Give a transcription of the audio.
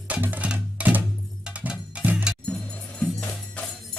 (no speech)